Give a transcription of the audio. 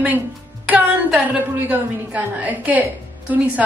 Me encanta República Dominicana. Es que tú ni sabes.